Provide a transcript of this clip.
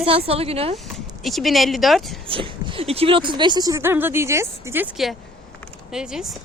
Sen salı günü 2054. 2035'te çocuklarımıza diyeceğiz. Diyeceğiz ki ne diyeceğiz?